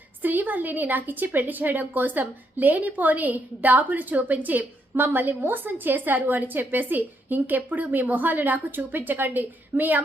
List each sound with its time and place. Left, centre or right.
0.2 s speech: right